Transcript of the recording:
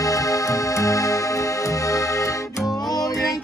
Yo bien.